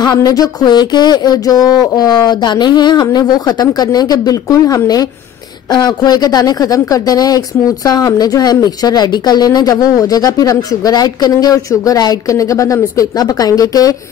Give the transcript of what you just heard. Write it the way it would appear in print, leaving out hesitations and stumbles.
हमने जो खोए के जो दाने हैं हमने वो ख़त्म करने के, बिल्कुल हमने खोए के दाने ख़त्म कर देने हैं। एक स्मूथ सा हमने जो है मिक्सचर रेडी कर लेना है। जब वो हो जाएगा फिर हम शुगर ऐड करेंगे और शुगर ऐड करने के बाद हम इसको इतना पकाएंगे कि